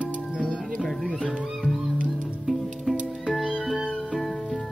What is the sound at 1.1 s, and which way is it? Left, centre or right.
Music, left.